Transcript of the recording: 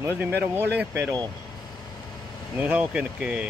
No es mi mero mole, pero no es algo que